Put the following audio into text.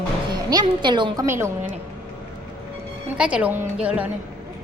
โอเคเนี่ยมันจะลงก็ไม่ลงแล้วเนี่ย มันก็จะลงเยอะแล้วเนี่ย